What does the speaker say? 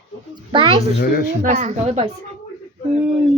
Спасибо. Настенька, улыбайся.